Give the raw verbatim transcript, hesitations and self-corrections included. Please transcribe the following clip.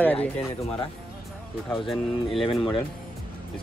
गाड़ी है तुम्हारा two thousand eleven model.